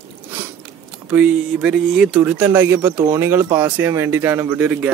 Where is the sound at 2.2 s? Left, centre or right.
Right.